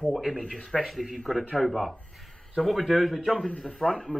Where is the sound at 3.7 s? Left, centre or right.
Centre.